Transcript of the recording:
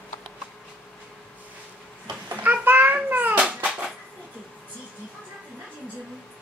Adamek!